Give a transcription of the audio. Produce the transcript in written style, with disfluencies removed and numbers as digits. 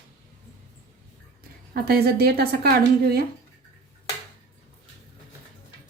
आता ह्याचा देठ असा काढून घेऊया.